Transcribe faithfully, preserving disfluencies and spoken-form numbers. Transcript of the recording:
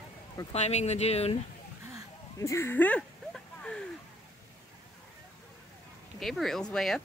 We're climbing the dune. Gabriel's way up.